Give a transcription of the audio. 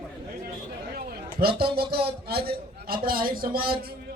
પ્રથમ વખત આજ આપણા આહિર સમાજ.